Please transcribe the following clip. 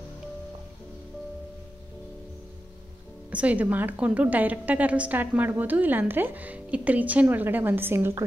So ಇದು ಮಾಡಿಕೊಂಡು ಡೈರೆಕ್ಟಾಗಾದ್ರು start ಮಾಡ್ಬೋದು, ಇಲ್ಲಾಂದರೆ ಈ 3 ಚೈನ್ ಒಳಗಡೆ ಒಂದು ಸಿಂಗಲ್.